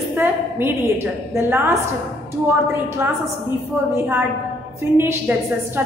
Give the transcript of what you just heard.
The mediator. The last 2 or 3 classes before we had finished that the